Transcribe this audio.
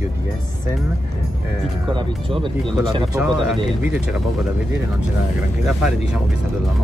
Di Essen. Piccola picciò, perché piccola c'era poco da vedere. Anche il video c'era poco da vedere, non c'era granché da fare. Diciamo che è stata la